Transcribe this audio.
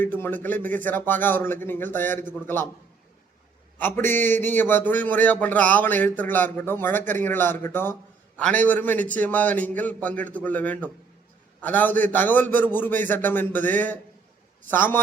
மனுக்களை மிக சிறப்பாக அவர்களுக்கு நீங்கள் தயாரித்து கொடுக்கலாம். அப்படி நீங்கள் இப்போ தொழில் முறையாக பண்ணுற ஆவண எழுத்தர்களாக இருக்கட்டும், வழக்கறிஞர்களாக இருக்கட்டும், அனைவருமே நிச்சயமாக நீங்கள் பங்கெடுத்து கொள்ள வேண்டும். அதாவது தகவல் பெறும் உரிமை சட்டம் என்பது சாமானிய.